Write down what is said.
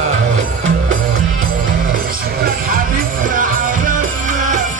شباك حديد مع بابنا.